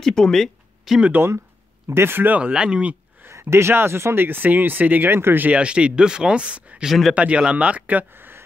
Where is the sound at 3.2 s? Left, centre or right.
Right.